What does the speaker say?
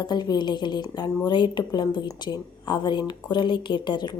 பகல் வேளைகளில் நான் முறையிட்டுப் புலம்புகின்றேன். அவர் என் குரலைக் கேட்டருள்வார்.